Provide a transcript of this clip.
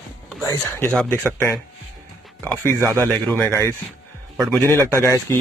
तो गाइस जैसा आप देख सकते हैं काफ़ी ज़्यादा लेग रूम है गाइस, बट मुझे नहीं लगता गाइस कि।